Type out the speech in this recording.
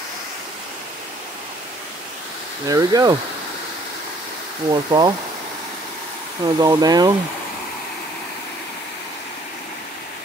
There we go. Waterfall. Runs all down.